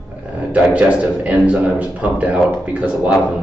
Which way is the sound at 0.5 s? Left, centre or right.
Centre.